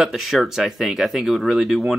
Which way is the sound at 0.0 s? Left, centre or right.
Centre.